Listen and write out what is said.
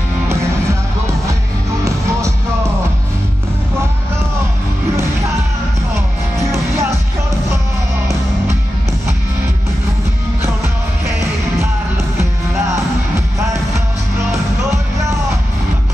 Entra con te in un bosco, più guardo, più canto, più ti ascolto, più mi convincono che il tarlo della vita è il nostro orgoglio.